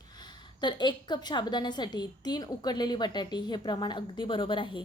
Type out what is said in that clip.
तर 1 कप साबुदाण्यासाठी 3 उकडलेली बटाटी हे प्रमाण अगदी बरोबर आहे.